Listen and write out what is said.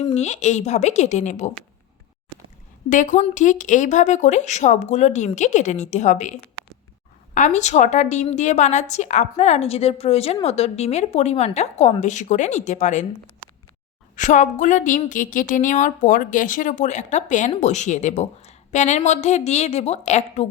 নিয়ে এইভাবে কেটে নেব। দেখুন, ঠিক এইভাবে করে সবগুলো ডিমকে কেটে নিতে হবে। আমি 6টা ডিম দিয়ে বানাচ্ছি, আপনারা নিজেদের প্রয়োজন মতো ডিমের পরিমাণটা কম বেশি করে নিতে পারেন। সবগুলো ডিমকে কেটে নেওয়ার পর গ্যাসের ওপর একটা প্যান বসিয়ে দেব। প্যানের মধ্যে দিয়ে দেব এক টুকরো।